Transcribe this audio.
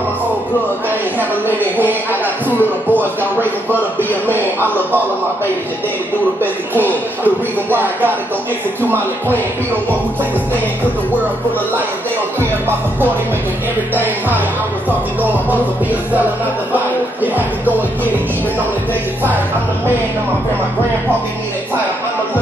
My own plug, I ain't have a lending hand. I got two little boys, got raised for to be a man. I love all of my babies, your daddy do the best he can. The reason why I gotta go execute my little plan. Be the one who take a stand, cause the world full of liars. They don't care about support, they making everything higher. I was taught to go and hustle, be a seller, not the buyer. You have to go and get it, even on the day you're tired. I'm the man of my family, my grandpa gave me that title. I'm a